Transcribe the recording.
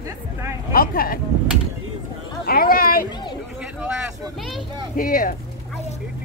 Okay. All right. Who's getting the last one? Here.